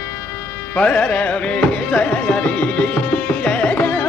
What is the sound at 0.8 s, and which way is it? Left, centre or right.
Music, left.